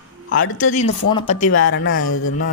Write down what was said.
அடுத்தது இந்த ஃபோனை பற்றி வேறு என்ன இதுன்னா,